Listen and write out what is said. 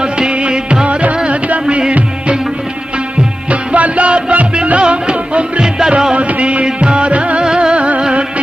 درازی دارد، بلا بلا عمر درازی دارد.